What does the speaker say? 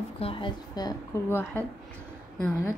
قاعد، فكل واحد يعني.